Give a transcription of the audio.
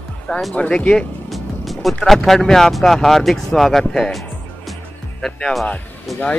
और देखिए उत्तराखंड में आपका हार्दिक स्वागत है, धन्यवाद। तो गाइस।